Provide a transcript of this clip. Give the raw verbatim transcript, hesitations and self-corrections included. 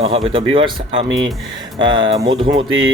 হবে। তো ভিউয়ার্স, আমি মধুমতি।